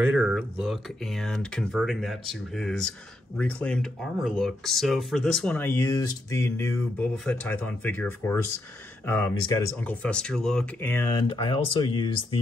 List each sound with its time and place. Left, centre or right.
0.0 s speech: centre
11.2 s speech: left